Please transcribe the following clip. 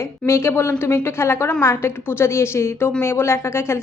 মেয়েকে বললাম তুমি একটু খেলা করো, মাটা একটু পূজা দিয়ে এসে। তো মেয়ে বলে একা একা খেলতে।